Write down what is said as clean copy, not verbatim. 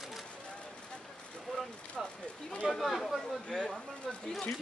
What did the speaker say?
호랑이 차 앞에. 뒤로 한 발만 뒤로, 한 발만 뒤로.